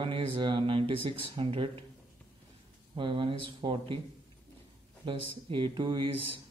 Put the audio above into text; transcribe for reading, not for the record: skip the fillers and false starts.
Is 9600, y1 is 40 plus a2 is